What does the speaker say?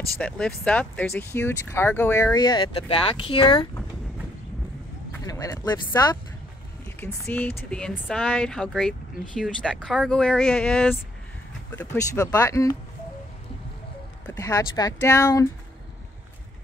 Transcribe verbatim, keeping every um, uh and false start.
That lifts up. There's a huge cargo area at the back here. And when it lifts up, you can see to the inside how great and huge that cargo area is. With a push of a button, put the hatch back down.